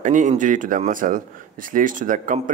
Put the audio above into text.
Any injury to the muscle which leads to the